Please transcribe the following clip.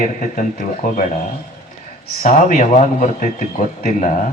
ಇರ್ತೈತೆ ಅಂತ ತಿಳ್ಕೊಬೇಡ. ಸಾವು ಯಾವಾಗ ಬರ್ತೈತಿ ಗೊತ್ತಿಲ್ಲ.